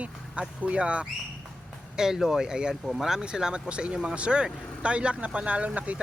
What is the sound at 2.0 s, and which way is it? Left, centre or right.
Speech, centre.